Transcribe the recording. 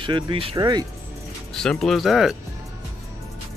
Should be straight. Simple as that.